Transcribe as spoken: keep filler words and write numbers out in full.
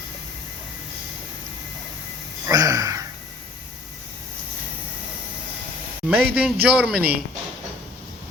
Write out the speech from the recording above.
Made in Germany.